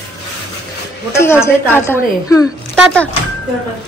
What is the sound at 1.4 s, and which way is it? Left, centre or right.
A woman's voice, centre.